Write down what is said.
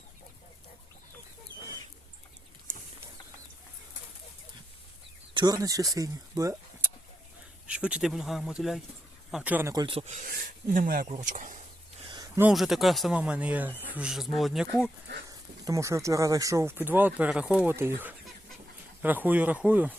Чорне чи синє? Бо швидше ти ногами мотиляй. А, чорне кольцо. Не моя курочка. Ну, вже така сама в мене є вже з молодняку. Тому що я вчора зайшов в підвал перераховувати їх. Рахую, рахую.